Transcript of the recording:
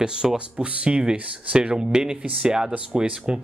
pessoas possíveis sejam beneficiadas com esse conteúdo.